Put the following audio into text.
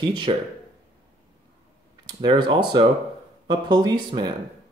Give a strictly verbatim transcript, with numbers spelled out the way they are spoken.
Teacher. There is also a policeman.